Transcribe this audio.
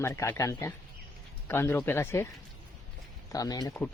મારા કાકાને ત્યાં કંદ રોપેલા છે, તો અમે એને ખૂટી.